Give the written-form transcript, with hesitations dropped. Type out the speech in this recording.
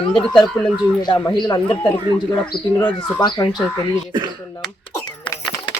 అందరి తరపు నుంచి కూడా, మహిళలందరి తరపు నుంచి కూడా పుట్టినరోజు శుభాకాంక్షలు తెలియజేసుకుంటున్నాం. ధన్యవాదాలు.